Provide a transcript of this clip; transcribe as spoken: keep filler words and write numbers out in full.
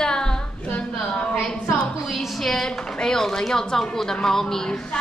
啊，真的还照顾一些没有人要照顾的猫咪。